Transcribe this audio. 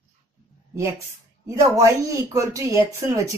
X. இதை y equal to xன்னு வச்சு.